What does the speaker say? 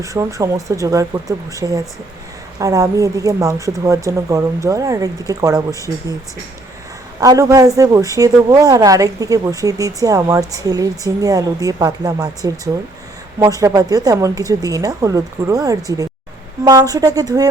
রসুন সমস্ত জোগাড় করতে বসে গেছে। আর আমি এদিকে মাংস ধোয়ার জন্য গরম জল আর একদিকে কড়া বসিয়ে দিয়েছি। আলু ভাজতে বসিয়ে দেবো। আর আরেকদিকে বসিয়ে দিয়েছি আমার ছেলের ঝিঙে আলু দিয়ে পাতলা মাছের ঝোল। মশলাপাতিও তেমন কিছু দিই না, হলুদ গুঁড়ো আর জিরে। মাংসটাকে ধুয়ে।